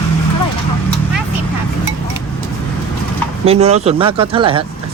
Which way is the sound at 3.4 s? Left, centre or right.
Centre.